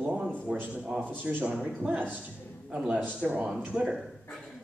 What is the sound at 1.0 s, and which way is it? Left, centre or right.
Speech, right.